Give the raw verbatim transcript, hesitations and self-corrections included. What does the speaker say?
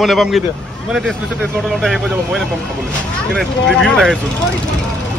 মই নাপামগৈ এতিয়া। ইমানে টেষ্ট লৈছে, টেষ্ট লওঁতে লওঁতে শেষ হৈ যাব, মই নাপাম খাবলৈ। সেইকাৰণে ৰিভিউ নাহেচোন।